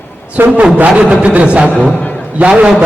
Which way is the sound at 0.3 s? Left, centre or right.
Right.